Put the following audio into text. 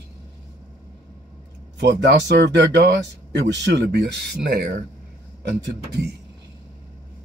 For if thou serve their gods, it will surely be a snare unto thee.